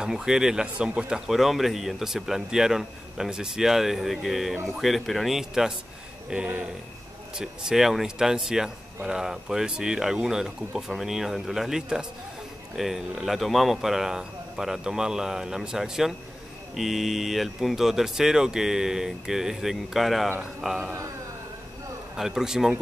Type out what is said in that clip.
Las mujeres las son puestas por hombres y entonces plantearon la necesidad de que mujeres peronistas sea una instancia para poder seguir algunos de los cupos femeninos dentro de las listas. La tomamos para tomarla en la mesa de acción. Y el punto tercero, que es de cara al próximo encuentro.